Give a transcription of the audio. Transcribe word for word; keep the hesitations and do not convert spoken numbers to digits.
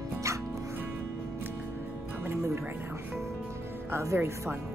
Yeah. I'm in a mood right now. A very fun.